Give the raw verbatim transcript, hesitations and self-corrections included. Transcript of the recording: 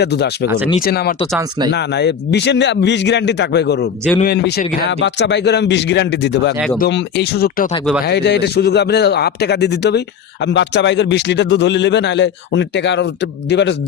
দুধ আসবে গরুর। আচ্ছা, নিচে নামার তো চান্স নাই। না না, এ বিশের বিশ গ্যারান্টি থাকবে গরুর। জেনুইন বিশের গ্যারান্টি। হ্যাঁ, বাচ্চা বাই করে আমি বিশ গ্যারান্টি দিতে দেবো একদম। একদম এই সুযোগটাও থাকবে বাচ্চা হ্যাঁ, এটা এটা সুযোগ আপনি হাফ টাকা দিয়ে দিতে হবে। আমি বাচ্চা বাইকের বিশ লিটার দুধ হলে নেবেন, নাহলে উনি টাকা আরো দিবার।